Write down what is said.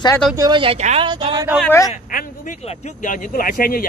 Xe tôi chưa bao giờ chở cho nên tôi không biết. Anh có biết là trước giờ những cái loại xe như vậy.